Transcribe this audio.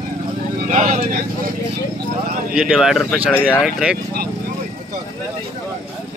ये डिवाइडर पे चढ़ गया है ट्रैक।